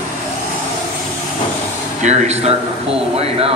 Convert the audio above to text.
Gary's starting to pull away now.